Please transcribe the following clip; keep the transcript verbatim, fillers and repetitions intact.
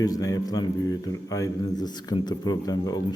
Yüzüne yapılan büyüdür. Ailenizde sıkıntı, problem ve olumsuz